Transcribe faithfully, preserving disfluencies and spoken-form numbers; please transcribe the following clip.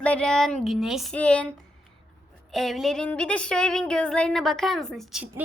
Güneşin, evlerin, bir de şu evin gözlerine bakar mısınız? Çitli.